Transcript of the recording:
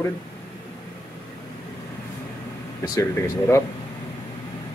You see everything is lit up.